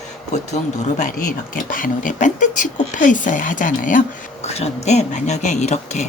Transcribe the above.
보통 노루발이 이렇게 바늘에 반듯이 꼽혀 있어야 하잖아요. 그런데 만약에 이렇게